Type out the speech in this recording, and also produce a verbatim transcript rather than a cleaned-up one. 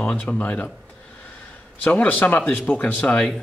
Minds were made up. So I want to sum up this book and say